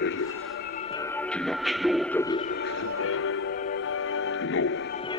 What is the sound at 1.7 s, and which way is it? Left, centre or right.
Music, centre.